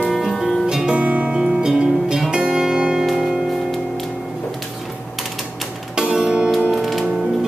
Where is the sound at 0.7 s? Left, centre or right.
Centre.